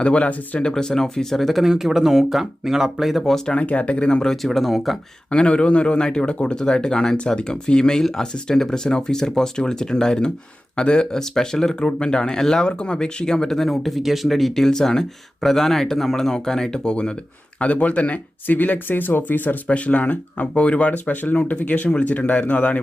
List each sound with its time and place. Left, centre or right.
0.0 s speech: left
0.7 s speech: centre
1.6 s speech: centre
3.5 s speech: left
4.3 s speech: centre
5.3 s speech: left
18.4 s speech: left
19.6 s speech: left